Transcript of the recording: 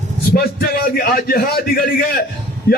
ಸ್ಪಷ್ಟವಾಗಿ ಆ ಜಿಹಾದಿಗಳಿಗೆ.